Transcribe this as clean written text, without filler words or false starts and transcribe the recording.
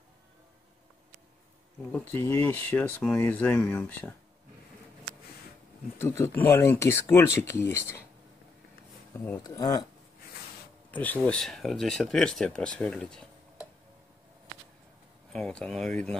Вот ей сейчас мы и займемся. Тут вот маленький скольчик есть. Вот, а пришлось вот здесь отверстие просверлить. Вот оно видно.